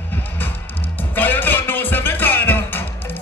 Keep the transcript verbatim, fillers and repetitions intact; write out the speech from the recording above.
Cause you don't know, say me kinda.